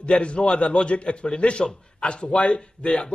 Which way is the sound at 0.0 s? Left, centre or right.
Left.